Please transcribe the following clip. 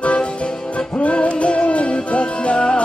Tu nunca te.